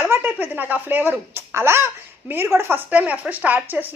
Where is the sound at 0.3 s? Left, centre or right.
Right.